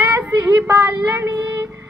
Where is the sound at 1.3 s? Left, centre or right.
Right.